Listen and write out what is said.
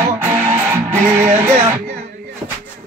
Yeah, yeah.